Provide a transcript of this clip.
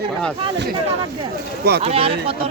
কত?